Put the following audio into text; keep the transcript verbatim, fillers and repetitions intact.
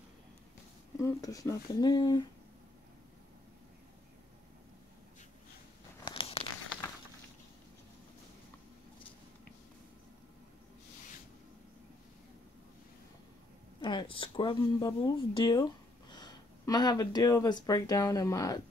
Oh, there's nothing there. Alright, Scrubbing Bubbles deal. I might have a deal that's breakdown in my